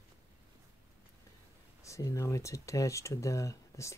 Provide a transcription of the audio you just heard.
See, now it's attached to the